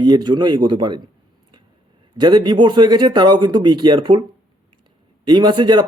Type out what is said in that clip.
বিয়ের জন্য এগোতে পারেন। যাদের ডিভোর্স হয়ে গেছে তারাও কিন্তু বি কেয়ারফুল। এই মাসে যারা